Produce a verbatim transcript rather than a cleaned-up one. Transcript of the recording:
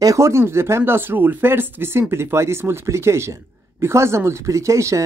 According to the PEMDAS rule, first we simplify this multiplication, because the multiplication